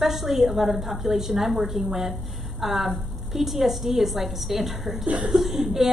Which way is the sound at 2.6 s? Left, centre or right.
Centre.